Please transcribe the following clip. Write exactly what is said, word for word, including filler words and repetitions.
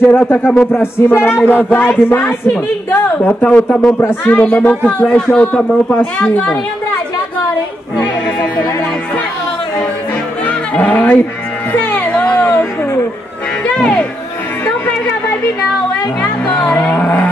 Geral tá com a mão pra cima, na melhor vibe máxima. Bota a outra mão pra cima, uma mão com flecha, outra mão pra cima. É agora, hein, Andrade? É agora, hein? E aí, meu parceiro Andrade? Ai. Cê é louco! E aí? Não perde a vibe não, hein? É agora, hein?